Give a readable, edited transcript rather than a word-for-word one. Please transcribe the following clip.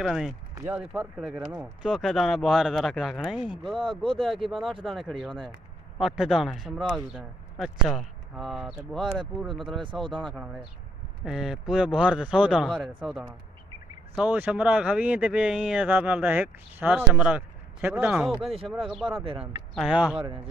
کرنے؟ یار، فرق کھڑے کرے نو۔ چوکھے داݨے ٻوہارے دا رکھدا کھڑے۔ گودے کی بند اٹھ داݨے کھڑی ہونے۔ اٹھ داݨے۔ شمراگ دے۔ اچھا۔ ہاں، تے ٻوہارے پورے مطلب 100 داݨا کھڑا ہونے۔ اے، پورے ٻوہارے تے 100 داݨا؟ ٻوہارے تے 100 داݨا۔ 100 شمراگ ہوی تے پئے ایں حساب نال تے ہک ہر شمراگ ہک داݨا۔ 100 کہندی، شمراگ 12، 13۔ آیا۔ ٻوہارے دے، جی۔